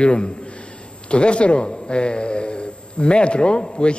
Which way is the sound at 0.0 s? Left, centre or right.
Left.